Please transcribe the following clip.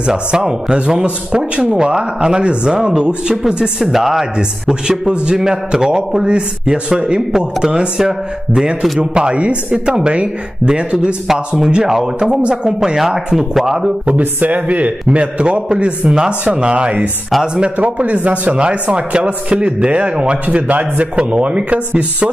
Nós vamos continuar analisando os tipos de cidades, os tipos de metrópoles e a sua importância dentro de um país e também dentro do espaço mundial. Então vamos acompanhar aqui no quadro. Observe metrópoles nacionais. As metrópoles nacionais são aquelas que lideram atividades econômicas e